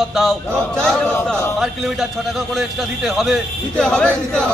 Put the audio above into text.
দাও। Per kilometre 6 টাকা করে এক্সট্রা দিতে হবে, দিতে হবে, দিতে হবে।